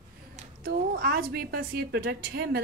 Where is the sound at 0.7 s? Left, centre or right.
Right.